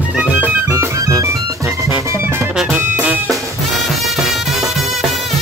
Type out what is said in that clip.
(no speech)